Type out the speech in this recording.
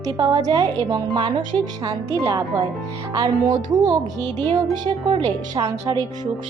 পাওয়া যায় এবং মানসিক শান্তি লাভ হয়। আর মধু ও ঘি দিয়ে অভিষেক করলে সাংসারিক সুখ।